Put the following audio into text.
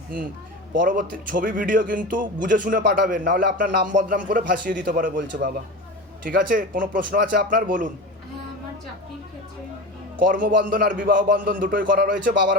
পরবর্তী ছবি ভিডিও কিন্তু বুঝে শুনে পাঠাবেন, নাহলে আপনার নাম বদনাম করে ফাঁসিয়ে দিতে পারে বলছে বাবা। ঠিক আছে, কোনো প্রশ্ন আছে আপনার? বলুন। হ্যাঁ, আমার চাকরির ক্ষেত্রে। কর্মবন্ধন আর বিবাহ বন্ধন দুটোই করা রয়েছে বাবার।